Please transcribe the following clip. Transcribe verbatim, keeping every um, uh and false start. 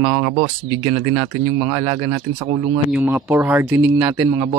Mga boss, bigyan na din natin yung mga alaga natin sa kulungan, yung mga for hardening natin mga boss.